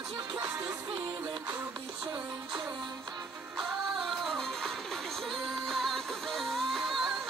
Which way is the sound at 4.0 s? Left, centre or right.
Centre.